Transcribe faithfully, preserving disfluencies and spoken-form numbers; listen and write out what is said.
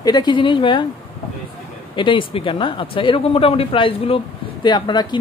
এটা কি জিনিস ভাইয়া? এটা স্পিকার না? আচ্ছা, এরকম মোটামুটি প্রাইসগুলোতে আপনারা।